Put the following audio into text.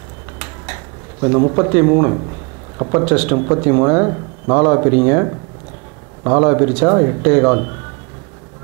இப்போ இந்த 33 அப்பர் செஸ்ட் 33 நாலாக பிரிங்க. நாலாக பிரித்தா 8.25.